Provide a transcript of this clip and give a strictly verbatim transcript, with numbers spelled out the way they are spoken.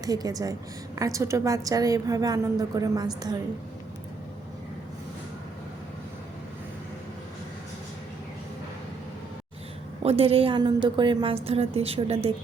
থেকে যায়। আর ছোট বাচ্চারা এভাবে আনন্দ করে মাছ ধরে। ওদের এই আনন্দ করে মাছ ধরার দৃশ্যটা দেখতে।